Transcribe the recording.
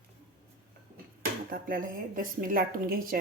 आता आपल्याला हे दसमी लाटून घ्यायचे.